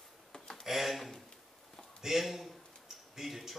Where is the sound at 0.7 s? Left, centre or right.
Centre.